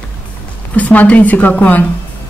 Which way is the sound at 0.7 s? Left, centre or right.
Left.